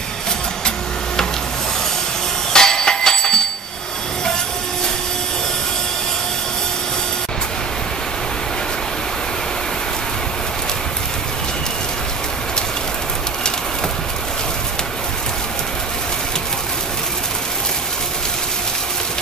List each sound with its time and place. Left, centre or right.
2.5 s bicycle bell: centre